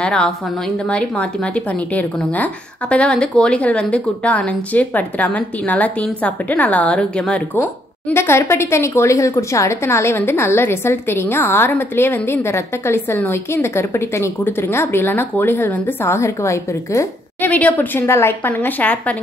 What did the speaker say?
நேரம் ஆஃப் பண்ணணும். இந்த மாதிரி மாற்றி மாற்றி பண்ணிகிட்டே இருக்கணுங்க. அப்போ தான் வந்து கோழிகள் வந்து குட்டா அணைஞ்சு படுத்துடாமல் நல்லா தீன் சாப்பிட்டு நல்லா ஆரோக்கியமாக இருக்கும். இந்த கருப்பட்டி தண்ணி கோழிகள் குடிச்ச அடுத்த நாளே வந்து நல்ல ரிசல்ட் தெரியுங்க. ஆரம்பத்திலேயே வந்து இந்த ரத்த கழிசல் நோய்க்கு இந்த கருப்பட்டி தண்ணி கொடுத்துருங்க. அப்படி இல்லைன்னா கோழிகள் வந்து சாகறதுக்கு வாய்ப்பு இருக்குது. இந்த வீடியோ பிடிச்சிருந்தா லைக் பண்ணுங்கள், ஷேர் பண்ணுங்கள்.